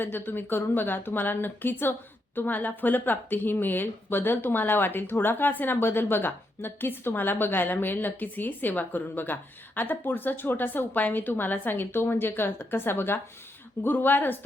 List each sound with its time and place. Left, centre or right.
0.0 s speech: left